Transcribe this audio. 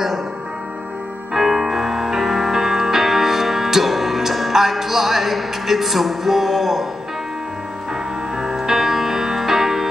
Don't act like it's a war.